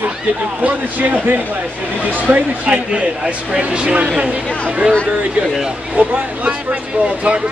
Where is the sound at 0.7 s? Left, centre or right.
Right.